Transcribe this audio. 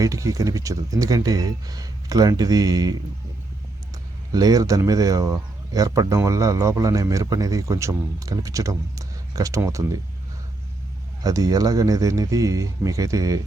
బయటికి కనిపించదు. ఎందుకంటే ఇట్లాంటిది లేయర్ దాని మీద ఏర్పడడం వల్ల లోపలనే మెరుపు అనేది కొంచెం కనిపించడం కష్టమవుతుంది. అది ఎలాగనేది మీకైతే.